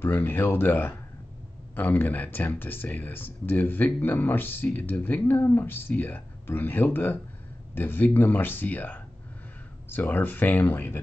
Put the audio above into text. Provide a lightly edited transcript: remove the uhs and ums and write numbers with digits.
Brunhilde, I'm going to attempt to say this, de Vigna Marcia, Brunhilde de Vigna Marcia. So her family, the